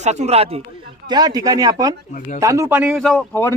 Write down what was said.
साचून राहते, त्या ठिकाणी आपण तांदूळ पाणीचा फवारणी.